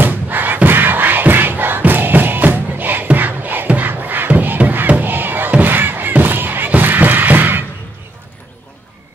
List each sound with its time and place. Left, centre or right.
0.0 s crowd: right